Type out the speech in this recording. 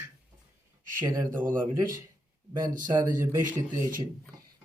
Şişeler de olabilir. Ben sadece 5 litre için.